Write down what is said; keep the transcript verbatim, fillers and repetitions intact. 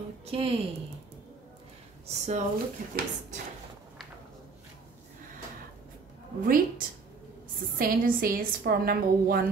Okay, so look at this. Read the sentences from number one.